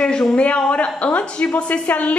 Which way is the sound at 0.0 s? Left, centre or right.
Left.